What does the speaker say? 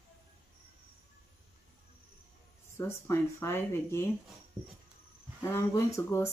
6.5 again. Then I'm going to go